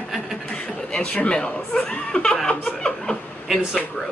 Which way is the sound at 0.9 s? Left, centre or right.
Centre.